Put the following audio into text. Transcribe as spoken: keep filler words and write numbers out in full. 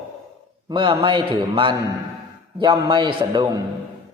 เมื่อไม่ถือมั่น ย่อมไม่สะดุ้ง